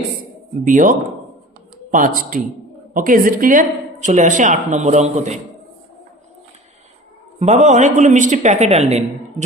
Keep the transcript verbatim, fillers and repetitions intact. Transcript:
বিয়োগ পাঁচটি। Okay, is it clear? চলে আসে আট নম্বর অঙ্কতে। বাবা অনেকগুলো মিষ্টি প্যাকেট আনলেন।